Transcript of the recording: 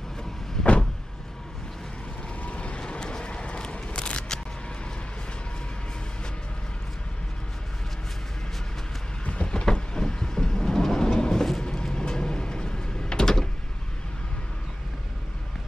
(no speech)